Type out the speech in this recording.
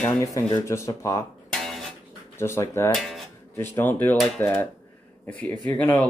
Down your finger just to pop, just like that. Just don't do it like that. If you're gonna